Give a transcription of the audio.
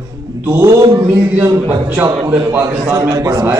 2 million बच्चा पूरे पाकिस्तान में पढ़ाया।